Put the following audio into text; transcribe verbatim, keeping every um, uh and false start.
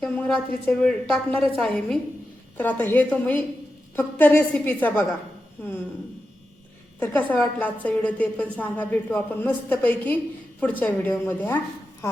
किंवा मग रात्रीच्या वेळ टाकणारच आहे मी. तर आता हे तुम्ही फक्त रेसिपीचा बघा. तर कसा वाटला आजचा व्हिडिओ ते पण सांगा. भेटू आपण मस्तपैकी पुढच्या व्हिडिओमध्ये. हा.